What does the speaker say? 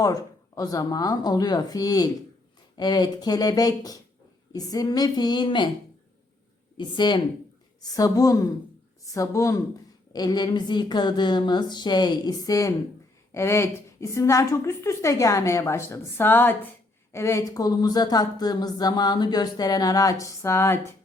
O zaman oluyor fiil. Evet, kelebek. İsim mi fiil mi? İsim. Sabun. Sabun. Ellerimizi yıkadığımız şey isim. Evet, isimler çok üst üste gelmeye başladı. Saat. Evet, kolumuza taktığımız zamanı gösteren araç saat.